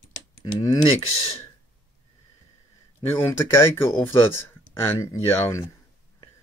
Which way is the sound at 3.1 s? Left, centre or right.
Centre.